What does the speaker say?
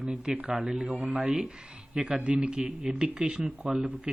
అయితే ఖాళీలుగా ఉన్నాయి. ఇక దీనికి ఎడ్యుకేషన్ క్వాలిఫికేషన్.